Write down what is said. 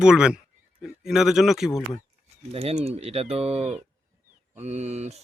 বলবেন এনাদের জন্য, কি বলবেন? দেখেন, এটা তো।